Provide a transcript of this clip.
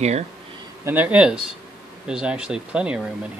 Here, and there's actually plenty of room in